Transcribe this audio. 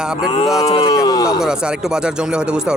Update বোঝা যাচ্ছে না যে কেমন দাম দর আছে, আর একটু বাজার জমলে হয়তো বুঝতে পারবো।